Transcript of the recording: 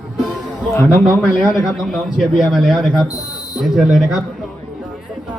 น้องๆมาแล้วนะครับ น้องๆเชียร์เบียร์มาแล้วนะครับเรียนเชิญเลยนะครับ